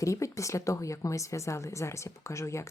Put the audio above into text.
Кріпить після того, як ми зв'язали, зараз я покажу, як.